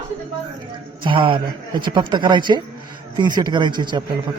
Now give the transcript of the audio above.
झालं. याचे फक्त करायचे तीन सेट करायचे याचे आपल्याला फक्त.